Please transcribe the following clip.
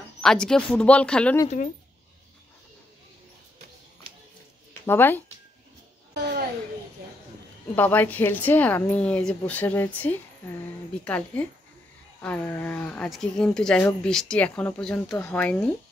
আজকে ফুটবল খেলোনি তুমি বাবাই? বাবাই খেলছে আর আমি এই যে বসে রয়েছি বিকালে। আর আজকে কিন্তু যাই হোক বৃষ্টি এখনো পর্যন্ত হয়নি।